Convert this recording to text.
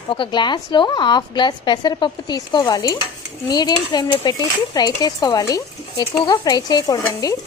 ఒక గ్లాస్లో half glass పెసరపప్పు తీసుకోవాలి. మీడియం ఫ్లేమ్లో పెట్టేసి ఫ్రై చేసుకోవాలి. ఎక్కువగా ఫ్రై చేయకూడదండి.